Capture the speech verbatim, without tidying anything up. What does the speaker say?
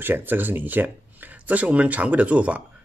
线，这个是零线，这是我们常规的做法。